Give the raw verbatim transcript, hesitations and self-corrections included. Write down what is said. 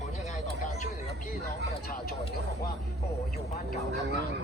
ผลยังไงต่อการช่วยเหลือพี่น้องประชาชนเขาบอกว่าโอ้อยู่บ้านเก่าทำงาน